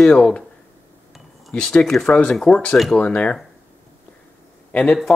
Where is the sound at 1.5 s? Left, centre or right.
Centre.